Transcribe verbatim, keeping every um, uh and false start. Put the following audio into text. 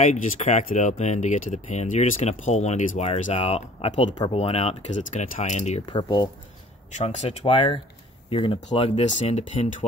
I just cracked it open to get to the pins. You're just gonna pull one of these wires out. I pulled the purple one out because it's gonna tie into your purple trunk switch wire. You're gonna plug this into pin twelve.